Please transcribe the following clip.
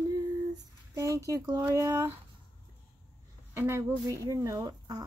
Thank you, Gloria. And I will read your note.